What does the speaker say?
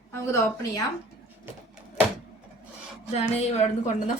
നമുക്കിത് ഓപ്പൺ ചെയ്യാം. ഇതാണ് ഇവിടെ നിന്ന് കൊണ്ടുവന്ന.